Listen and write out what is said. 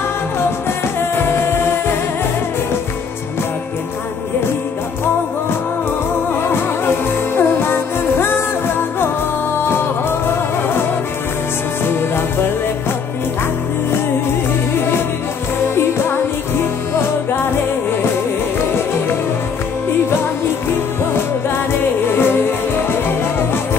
없네. 창밖에 안개비가 오고 음악은 흐르고 씁쓸한 블랙커피 같은 이 밤이 깊어가네. 이 밤이 깊어가네.